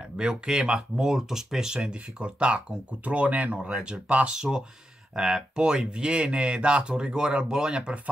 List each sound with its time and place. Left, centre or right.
0.2 s speech: centre